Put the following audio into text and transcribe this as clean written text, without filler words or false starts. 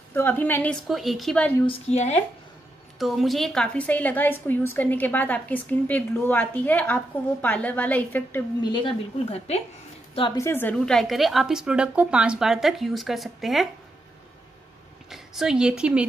तो अभी मैंने इसको एक ही बार यूज़ किया है, तो मुझे ये काफ़ी सही लगा। इसको यूज़ करने के बाद आपकी स्किन पे ग्लो आती है, आपको वो पार्लर वाला इफेक्ट मिलेगा बिल्कुल घर पे। तो आप इसे ज़रूर ट्राई करें। आप इस प्रोडक्ट को 5 बार तक यूज़ कर सकते हैं। सो ये थी मेरी।